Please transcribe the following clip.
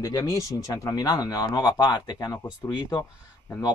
Degli amici in centro a Milano, nella nuova parte che hanno costruito, nel nuovo